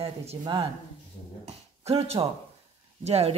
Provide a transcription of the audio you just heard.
되지만 그렇죠. 이제.